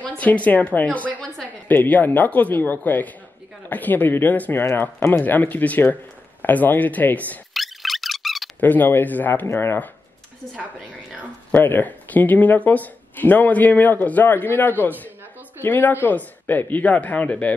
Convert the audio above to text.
Team Sam pranks. No, wait 1 second. Babe, you got to knuckles me real quick. No, you got to I can't believe you're doing this to me right now. I'm going to keep this here as long as it takes. There's no way this is happening right now. This is happening right now. Ryder, can you give me knuckles? No one's giving me knuckles. Zara, give me knuckles. Give me knuckles. Give me knuckles. Babe, you got to pound it, babe.